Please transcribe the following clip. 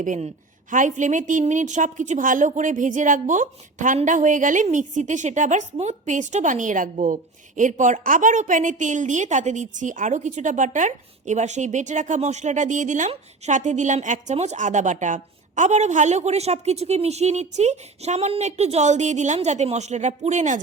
দেবেন। হাই ফ্লেমে 3 মিনিট সব কিছু ভালো করে ভেজে রাখবো। ঠান্ডা হয়ে গেলে মিক্সিতে সেটা আবার স্মুথ পেস্টও বানিয়ে রাখবো। এরপর আবারও প্যানে তেল দিয়ে তাতে দিচ্ছি আরও কিছুটা বাটার। এবার সেই বেটে রাখা মশলাটা দিয়ে দিলাম, সাথে দিলাম 1 চামচ আদা বাটা। আবারও ভালো করে সব কিছুকে মিশিয়ে নিচ্ছি। সামান্য একটু জল দিয়ে দিলাম যাতে মশলাটা পুড়ে না যায়।